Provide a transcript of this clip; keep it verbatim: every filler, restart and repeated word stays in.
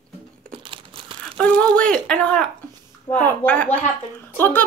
Oh, no, wait. I know how to. Why? What, Oh, I- what happened? Look.